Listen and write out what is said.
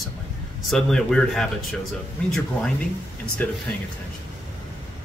Suddenly a weird habit shows up. It means you're grinding instead of paying attention.